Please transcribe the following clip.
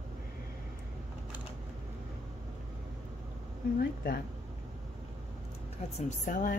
I like that. Got some cell